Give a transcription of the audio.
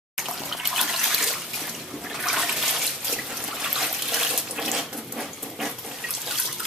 (no speech)